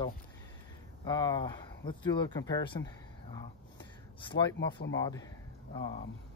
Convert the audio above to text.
So let's do a little comparison. Slight muffler mod.